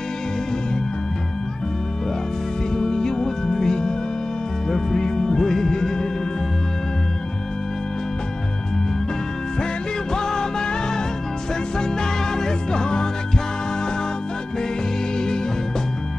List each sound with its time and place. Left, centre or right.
2.7 s music: left
10.1 s music: left
15.1 s music: left